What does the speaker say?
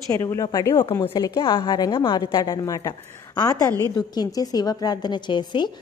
చెరువులో పడి ఒక ముసలికి ఆహారంగా మారుతాడనమాట. ఆ తల్లి దుఃఖించి శివ ప్రార్థన చేసి.